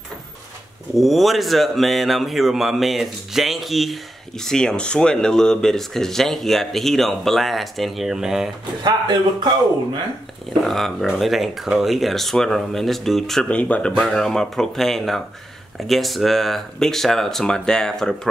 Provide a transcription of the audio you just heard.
What is up, man? I'm here with my man Janky. You see I'm sweating a little bit. It's because Janky got the heat on blast in here, man. It's hot, it was cold, man. You know, bro, it ain't cold. He got a sweater on, man. This dude tripping. He about to burn all my propane out. I guess, big shout out to my dad for the